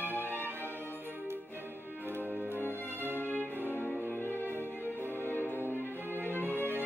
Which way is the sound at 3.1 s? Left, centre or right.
Left.